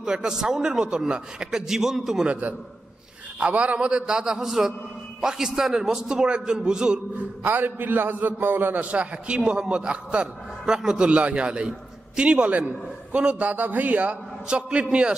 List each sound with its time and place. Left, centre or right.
0.0 s a man's voice: centre
3.3 s a man's voice: right
7.2 s a man's voice: right
8.8 s a man's voice: right